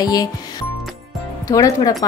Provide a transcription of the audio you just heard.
ये थोड़ा थोड़ा।